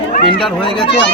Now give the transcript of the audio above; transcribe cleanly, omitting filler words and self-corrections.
Tender হয়ে গেছে।